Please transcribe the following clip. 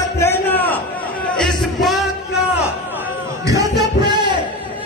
देना इस बात का गजब है।